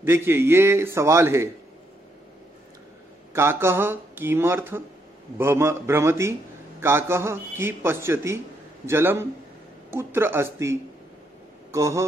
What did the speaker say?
देखिए ये सवाल है, काकः किमर्थ भ्रमति, काकः की पश्यति, जलम कुत्र अस्ति, कः।